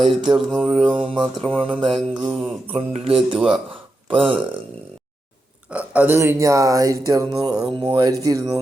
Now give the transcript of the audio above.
1600 രൂപ മാത്രമാണ് ബാങ്ക് അക്കൗണ്ടിലെത്തുക. അപ്പം അത് കഴിഞ്ഞ് 1600 3200.